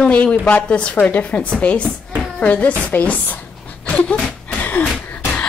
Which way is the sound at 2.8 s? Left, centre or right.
Left.